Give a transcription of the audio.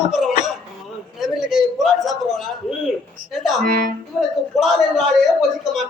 சாப்பிடுறவனா? புலால் சாப்பிடுறவனா? ஏண்டா இவனுக்கு புலால் என்றாலே ஒசிக்க மாட்டான்.